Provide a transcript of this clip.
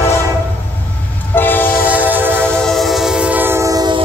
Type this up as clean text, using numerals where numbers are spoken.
(no speech)